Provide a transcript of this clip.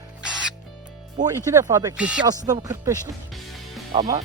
Bu iki defa da kesiyor. Aslında bu 45'lik ama.